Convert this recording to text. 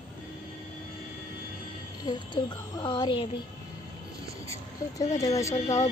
तो गाँव आ रहे हैं अभी, देख सकते हो जगह जगह इस बार गाँव।